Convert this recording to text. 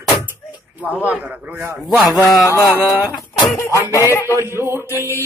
वाह वाह करा करो यार। वाह वाह वाह वाह। हमें तो लूट।